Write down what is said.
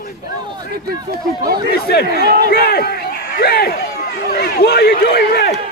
Listen, Ray! Ray! What are you doing, Ray?